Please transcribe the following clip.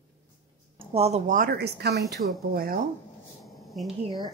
While the water is coming to a boil in here,